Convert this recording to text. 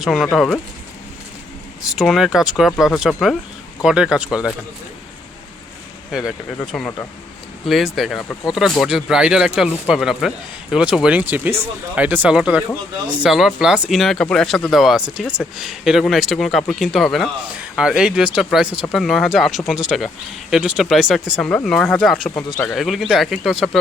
ওড়নাটা হবে স্টোনের কাজ করা, প্লাস হচ্ছে আপনার কটের কাজ করা। দেখেন, এই দেখেন, এটা হচ্ছে ওড়নাটা। গ্লেজ দেখেন আপনার কতটা গর্জিয়াস ব্রাইডাল একটা লুক পাবেন আপনার। এগুলো হচ্ছে wedding three piece. আর এটা সালোয়ারটা দেখো, সালোয়ার প্লাস ইনার কাপড় একসাথে দেওয়া আছে, ঠিক আছে? এটা কোনো এক্সট্রা কোনো কাপড় কিনতে হবে না। আর এই ড্রেসটার প্রাইস হচ্ছে আপনার 9850 টাকা। এই ড্রেসটার প্রাইস রাখতেছি আমরা 9850 টাকা। এগুলো কিন্তু এক একটা হচ্ছে আপনার।